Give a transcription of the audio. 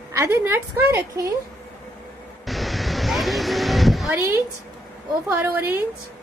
आधे नट्स कहाँ रखे हैं? Very good. Orange, O for orange.